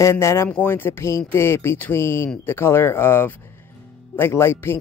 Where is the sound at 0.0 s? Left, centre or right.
Left.